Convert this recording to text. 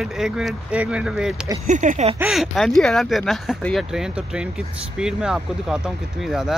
एक मिनट, एक minute wait. हाँ जी, है ना तेरा। ये ट्रेन, तो ट्रेन की स्पीड मैं आपको दिखाता हूँ कितनी ज़्यादा है।